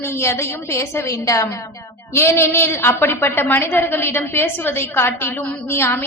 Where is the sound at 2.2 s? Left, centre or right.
Left.